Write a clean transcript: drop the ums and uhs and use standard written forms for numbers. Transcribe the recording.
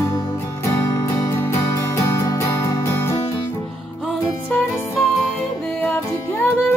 All of Tennessee, they have together.